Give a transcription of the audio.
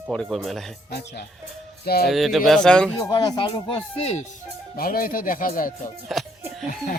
পরে কই মেলায়। আচ্ছা, তা এই এটা তুই বেসাং। ভিডিও করা চালু করছিস, ভালোই তো দেখা যায় তো।